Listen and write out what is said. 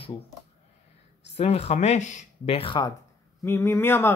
שוב. 25 ב-1. מי אמר?